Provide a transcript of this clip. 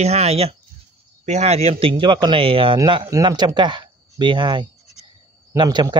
B2 nhá. B2 thì em tính cho bác con này 500k. B2 500k.